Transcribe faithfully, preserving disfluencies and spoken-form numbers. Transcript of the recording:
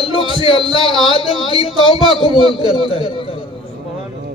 ताल्लुक से अल्लाह आदम की तौबा कबूल करता है।